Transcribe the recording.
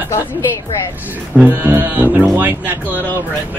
Golden Gate Bridge. I'm going to white knuckle it over it, but